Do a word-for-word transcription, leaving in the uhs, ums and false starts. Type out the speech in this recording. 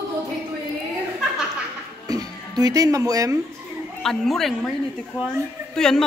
Tui te in mamawh em? An mu reng mai ni tikhuan tui an.